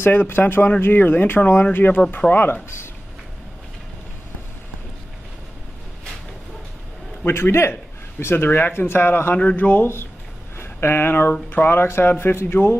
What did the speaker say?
Say the potential energy or the internal energy of our products, which we did. We said the reactants had 100 joules and our products had 50 joules.